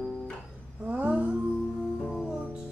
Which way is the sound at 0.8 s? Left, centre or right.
Right.